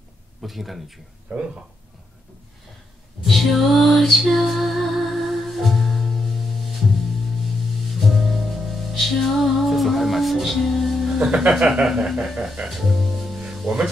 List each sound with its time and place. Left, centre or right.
0.4 s speech: centre
1.3 s speech: centre
3.3 s music: centre
8.0 s music: centre
11.5 s a sound: centre
12.6 s speech: centre
13.5 s music: centre